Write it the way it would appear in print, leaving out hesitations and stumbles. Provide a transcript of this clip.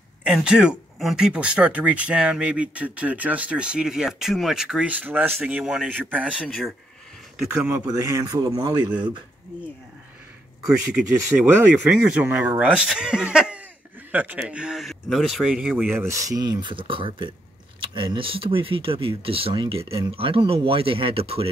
And two, when people start to reach down maybe to adjust their seat, if you have too much grease, the last thing you want is your passenger to come up with a handful of moly lube. Yeah. Of course, you could just say, well, your fingers will never rust. Okay. No. Notice right here we have a seam for the carpet. And this is the way VW designed it. And I don't know why they had to put it.